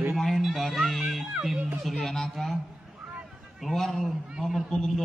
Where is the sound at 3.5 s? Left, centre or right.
Centre.